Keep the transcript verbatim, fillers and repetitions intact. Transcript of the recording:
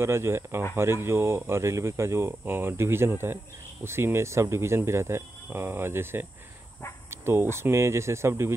वगैरह जो है हर एक जो रेलवे का जो डिवीज़न होता है उसी में सब डिवीज़न भी रहता है। जैसे तो उसमें जैसे सब डिवीज़न।